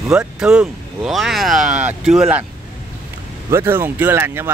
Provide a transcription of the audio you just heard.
Vết thương quá chưa lành, vết thương còn chưa lành nhưng mà.